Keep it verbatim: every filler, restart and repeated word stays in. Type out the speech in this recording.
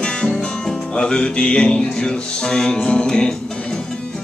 I heard the angels singing.